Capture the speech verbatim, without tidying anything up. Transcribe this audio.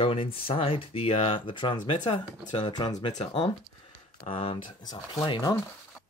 Going inside the, uh, the transmitter, turn the transmitter on, and is our plane on?